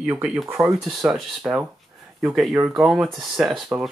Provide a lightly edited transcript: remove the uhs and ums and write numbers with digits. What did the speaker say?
You'll get your Crow to search a spell. You'll get your Ogama to set a spell or